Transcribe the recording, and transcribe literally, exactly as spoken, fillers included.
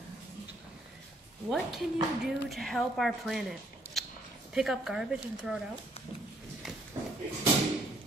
What can you do to help our planet? Pick up garbage and throw it out.